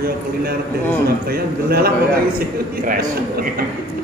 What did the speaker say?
Kuliner dari Surabaya, delalah pokoknya sih. Crash.